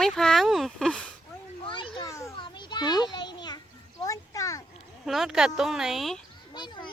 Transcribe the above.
ไม่พัง โอ้ยยืดหัวไม่ได้เลยเนี่ย มดกัด นอดกัดตรงไหน ไม่หนู